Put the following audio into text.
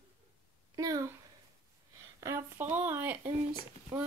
Now, I have four items.